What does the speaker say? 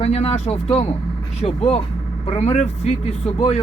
Нашого в тому, що Бог примирив світ із собою.